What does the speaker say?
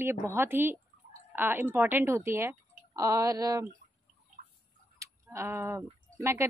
लिए बहुत ही इम्पॉर्टेंट होती है। और मैं।